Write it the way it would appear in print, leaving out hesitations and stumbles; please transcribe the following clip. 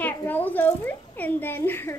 Cat rolls over and then her